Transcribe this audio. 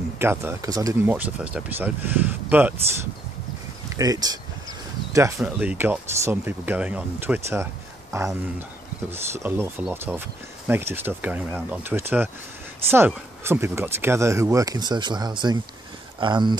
Gather, because I didn't watch the first episode, but it definitely got some people going on Twitter, and there was an awful lot of negative stuff going around on Twitter. So some people got together who work in social housing and